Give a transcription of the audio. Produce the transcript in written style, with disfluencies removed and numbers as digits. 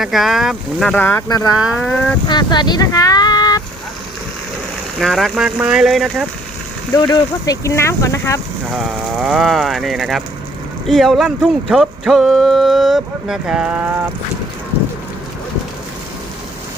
นะครับน่ารักน่ารัก สวัสดีนะครับ น่ารักมากมายเลยนะครับ ดูดูพ่อเสกกินน้ำก่อนนะครับ อ๋อนี่นะครับ เอี่ยวลั่นทุ่งเชิบเชิบนะครับ